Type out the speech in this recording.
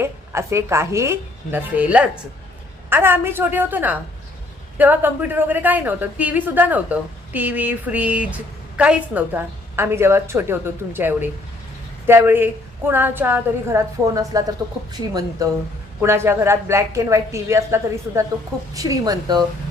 असे काही नसेलच. आता आम्ही छोटे होतो ना, तेव्हा कम्प्युटर वगैरे काही नव्हतं, TV सुद्धा नव्हतं, TV, fridge काहीच नव्हता. आम्ही जेव्हा छोटे होतो तुमच्या एवढे, त्यावेळी कुणाच्या तरी घरात फोन असला तर तो खूप श्रीमंत, कुणाच्या घरात black and white TV असला तरी सुद्धा तो खूप श्रीमंत.